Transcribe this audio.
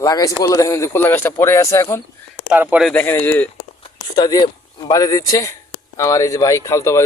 লাগাইছি করলা, দেখেন যে করলা গাছটা পড়ে আছে এখন। তারপরে দেখেন এই যে সুতা দিয়ে বাঁধে দিচ্ছে আমার এই যে ভাই, খালতো ভাই।